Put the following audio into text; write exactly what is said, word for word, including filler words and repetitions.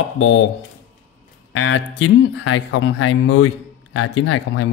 Oppo A chín hai không hai không, A chín hai không hai không.